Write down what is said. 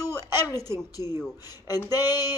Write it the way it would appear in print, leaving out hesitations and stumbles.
Everything to you, and they